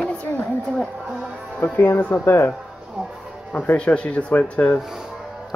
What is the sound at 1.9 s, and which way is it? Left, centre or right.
Speech, left.